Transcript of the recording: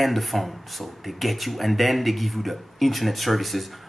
And the phone. So they get you, and then they give you the internet services.